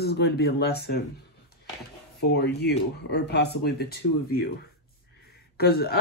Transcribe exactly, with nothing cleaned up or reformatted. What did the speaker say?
This is going to be a lesson for you, or possibly the two of you. 'Cause